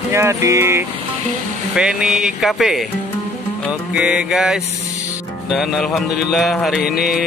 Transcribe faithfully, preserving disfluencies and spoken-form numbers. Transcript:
Di Penny Cafe. Oke guys, dan alhamdulillah hari ini.